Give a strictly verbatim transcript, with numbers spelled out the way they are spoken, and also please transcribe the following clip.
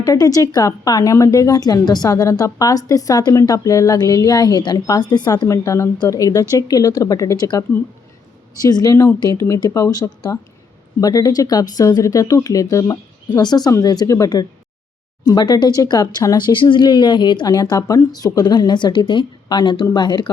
बटाट्याचे काप पाण्यामध्ये घातल्यानंतर साधारणतः पाच ते सात मिनटं आपल्याला लागलेली आहेत आणि पाच ते सात मिनटानंतर एकदा चेक केलं तर बटाट्याचे काप शिजले नव्हते. तुम्ही ते पाहू शकता. बटाट्याचे काप सहजरित्या तुटले तर असं समजायचं की बटाट बटाट्याचे काप छान असे शिजलेले आहेत आणि आता आपण सुकत घालण्यासाठी ते पाण्यातून बाहेर.